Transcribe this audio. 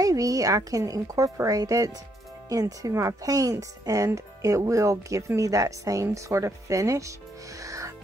Maybe I can incorporate it into my paints and it will give me that same sort of finish.